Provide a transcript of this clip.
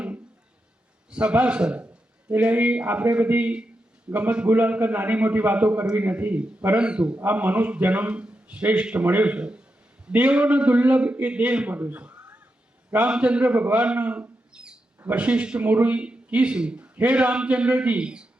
સભાસદ એટલે એ આપણે બધી ગમત ગુલાલ કે નાની મોટી વાતો કરવી નથી, પરંતુ આ મનુષ્ય જન્મ શ્રેષ્ઠ મળ્યો છે. દેવોનો દુર્લભ એ દેહ મળ્યો છે. રામચંદ્ર ભગવાન વશિષ્ઠ મુનિ કીધું, હે રામચંદ્રજી.